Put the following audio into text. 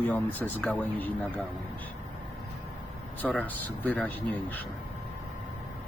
Z gałęzi na gałąź. Coraz wyraźniejsze.